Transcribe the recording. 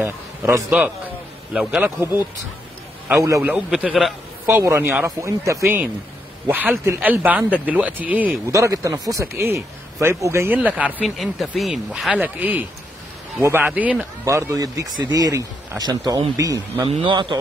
رصداك لو جالك هبوط أو لو لقوك بتغرق فورا يعرفوا انت فين وحالة القلب عندك دلوقتي إيه ودرجة تنفسك إيه، فيبقوا جايين لك عارفين انت فين وحالك إيه. وبعدين برضه يديك سديري عشان تعوم بيه، ممنوع تعوم.